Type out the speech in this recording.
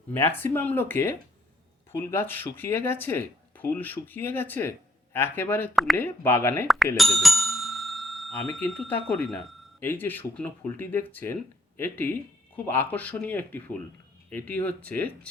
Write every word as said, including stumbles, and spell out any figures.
Maximum লোকে ফুল গাছ শুকিয়ে গেছে, ফুল শুকিয়ে গেছে, একেবারে তুলে বাগানে ফেলে দেবে। আমি কিন্তু তা করি না। এই যে শুকনো ফুলটি দেখছেন, এটি খুব আকর্ষণীয় একটি ফুল। এটি হচ্ছে।